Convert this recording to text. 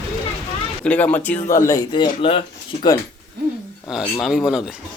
इकडे काय मच्छीचं चाललंय, इथे आपलं चिकन. हा, मामी बनवते.